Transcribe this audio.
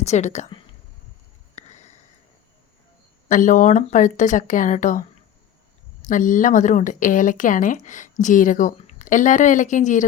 അരച്ചെടുക്കാം. നല്ലോണം പഴുത്ത ചക്കയാണ് കേട്ടോ. നല്ല മധുരമുണ്ട്. ഏലക്കയാണേ, ജീരകവും. എല്ലാവരും ഏലക്കയും ജീരകവും.